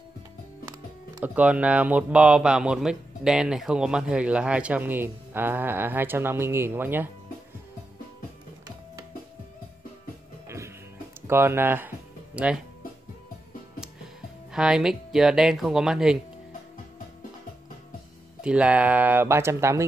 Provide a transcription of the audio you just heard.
Còn một bo và một mic đen này không có màn hình là 200.000, 250.000 các bác nhé. Còn đây, hai mic đen không có màn hình thì là 380.